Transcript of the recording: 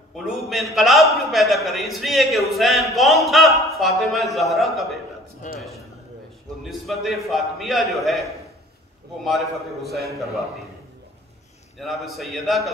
कुलूब में इनकलाब क्यों पैदा करे? इसलिए कि हुसैन कौन था? फातिमा ज़हरा का बेटा था। वो निस्बत फातिमिया जो है वो मारिफत हुसैन करवाती है। जनाब सैयदा का।